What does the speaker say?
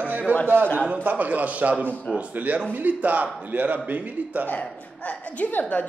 É verdade, ele não estava relaxado no posto, ele era um militar, ele era bem militar. De verdade.